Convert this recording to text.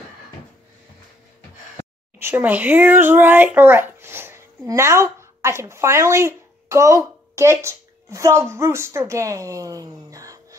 Make sure my hair's right. All right. Now I can finally go get the Rooster Gang.